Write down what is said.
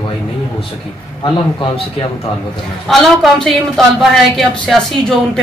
नहीं हो सकी। आला हुकाम से क्या मुतालबा करना चाहिए? आला हुकाम से ये मुतालबा है कि अब सियासी जो उन पे।